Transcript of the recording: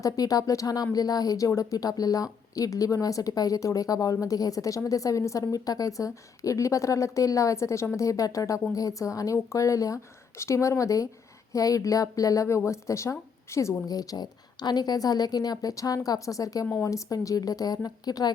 आता पीठ आपलं छान आंबलेलं आहे. जेवढं पीठ आपल्याला इडली बनवायसाठी पाहिजे तेवढं एका बाउलमध्ये घ्यायचं. त्याच्यामध्ये चवीनुसार मीठ टाकायचं. इडली पात्राला तेल लावायचं, त्याच्यामध्ये हे बॅटर टाकून घ्यायचं आणि उकळलेल्या स्टीमरमध्ये ह्या इडल्या आपल्याला व्यवस्थित अशा शिजवून घ्यायच्या आहेत. आणि काय झाल्या की नाही आपल्या छान कापसासारख्या मऊ आणि स्पंजी इडल्या तयार. नक्की ट्राय.